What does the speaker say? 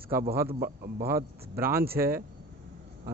इसका बहुत बहुत ब्रांच है।